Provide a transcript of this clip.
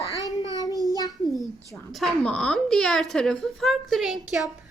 Ben mavi yapmayacağım. Tamam, diğer tarafı farklı renk yap.